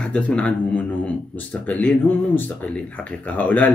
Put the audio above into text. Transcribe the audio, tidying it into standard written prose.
يتحدثون عنهم أنهم مستقلين، هم مو مستقلين الحقيقة. هؤلاء.